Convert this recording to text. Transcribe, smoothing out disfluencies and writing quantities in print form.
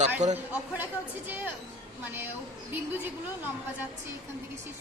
আর অক্ষরেখা হচ্ছে যে মানে বিন্দু যেগুলো লম্বা যাচ্ছে এখান থেকে শেষ।